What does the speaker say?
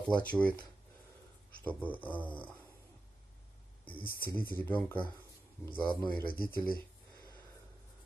Оплачивает, чтобы исцелить ребенка, заодно и родителей.